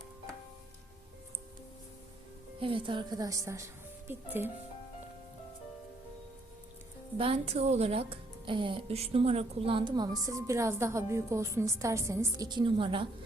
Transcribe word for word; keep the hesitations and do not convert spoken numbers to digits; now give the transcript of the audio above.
Evet arkadaşlar, bitti. Ben tığ olarak üç numara kullandım ama siz biraz daha büyük olsun isterseniz iki numara.